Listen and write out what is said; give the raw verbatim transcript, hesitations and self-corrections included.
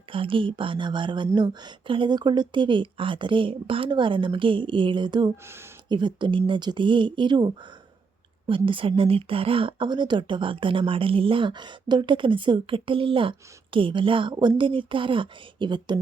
ಕ್ಕಾಗಿ ಭಾನುವಾರವನ್ನು ಕಳೆದುಕೊಳ್ಳುತ್ತೇವೆ. ಆದರೆ ಭಾನುವಾರ ನಮಗೆ ಹೇಳೋದು, ಇವತ್ತು ನಿನ್ನ ಜೊತೆಯೇ ಇರು. ಒಂದು ಸಣ್ಣ ನಿರ್ಧಾರ. ಅವನು ದೊಡ್ಡ ವಾಗ್ದಾನ ಮಾಡಲಿಲ್ಲ, ದೊಡ್ಡ ಕನಸು ಕಟ್ಟಲಿಲ್ಲ, ಕೇವಲ ಒಂದೇ ನಿರ್ಧಾರ. ಇವತ್ತು.